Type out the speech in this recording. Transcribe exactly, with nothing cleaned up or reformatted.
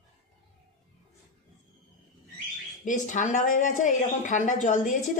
বেশ ঠান্ডা হয়ে গেছে, এইরকম ঠান্ডা জল দিয়েছি।